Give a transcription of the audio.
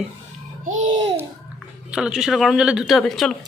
চলো চুষের গরম জলে ধুতে হবে, চলো।